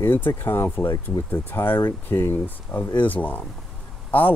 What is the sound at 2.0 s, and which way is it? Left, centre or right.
Speech, left.